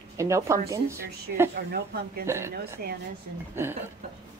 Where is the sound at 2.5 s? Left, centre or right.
Right.